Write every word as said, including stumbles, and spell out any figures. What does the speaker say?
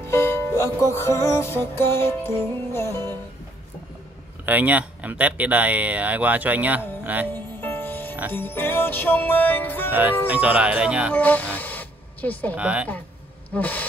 Là quá khứ và cả tương lai. Đây nha, em test cái đài Aiwa cho anh nhá. Đây. Tình yêu trong anh. Đây, anh dò đài ở đây nhá. Chia sẻ Đấy.